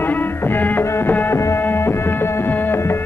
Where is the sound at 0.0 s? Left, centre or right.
Left.